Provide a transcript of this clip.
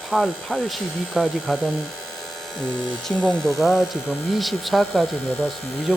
8, 82까지 가던 진공도가 지금 24까지 내려왔습니다. 이